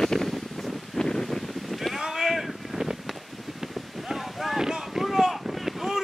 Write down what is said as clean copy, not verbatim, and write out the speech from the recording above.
Zbieramy! Brawo, brawo, brawo! Góra!